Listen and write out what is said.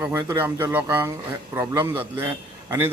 खंय तरी आमच्या लोकांक प्रॉब्लम जातलें आनी.